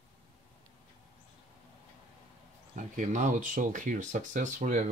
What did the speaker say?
Okay, now it shows here successfully. I